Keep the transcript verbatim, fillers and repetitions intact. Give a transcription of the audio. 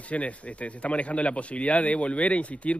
Este, se está manejando la posibilidad de volver a insistir.